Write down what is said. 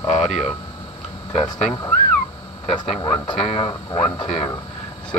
Audio. Testing. Testing 1 2 1 2. So.